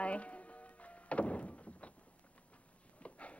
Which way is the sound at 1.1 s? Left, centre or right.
Left.